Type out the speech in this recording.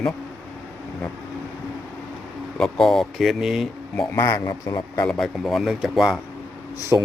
เนาะ นะครับ แล้วก็เคสนี้เหมาะมากนะครับสำหรับการระบายความร้อนเนื่องจากว่า ทรง